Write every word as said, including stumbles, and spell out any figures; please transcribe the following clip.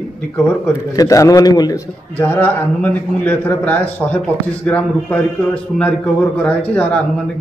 Recover କରିପାରିଛୁ। କେତେ ଆନୁମାନିକ ମୂଲ୍ୟ ସାର୍? ଯାହାର ଆନୁମାନିକ ମୂଲ୍ୟ ଏଥିରେ ପ୍ରାୟ ଶହେ ପଚିଶ ଗ୍ରାମ ରୂପା ସୁନା ରିକଭର କରାହେଇଛି, ଯାହାର ଆନୁମାନିକ।